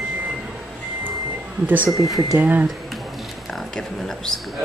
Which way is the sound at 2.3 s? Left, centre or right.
Right.